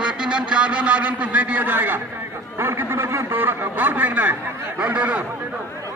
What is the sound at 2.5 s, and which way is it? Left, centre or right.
A man's voice, right.